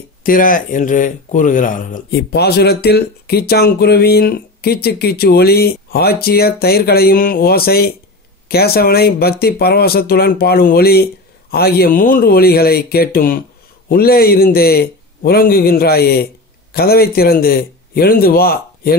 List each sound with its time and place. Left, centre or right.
0.2 s speech: left